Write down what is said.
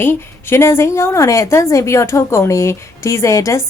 ရေနံစိမ်းရောင်းတာနဲ့သန့်စင်ပြီးတော့ထုတ်ကုန်တွေဒီဇယ်ဓာတ်ဆီ။